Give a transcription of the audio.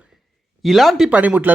ఇలాంటి పనిముట్లను.